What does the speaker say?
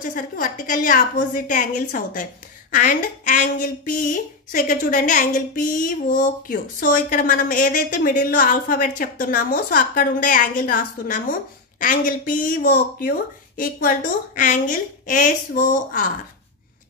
వచ్చేసరికి vertically opposite angles అవుతాయి. And angle P, so ఇక్కడ చూడండి angle POQ. So ఇక్కడ మనం ఏదైతే మిడిల్లో ఆల్ఫాబెట్ చెప్తున్నామో సో అక్కడ ఉండే యాంగిల్ రాస్తున్నాము. Angle POQ equal to angle SOR.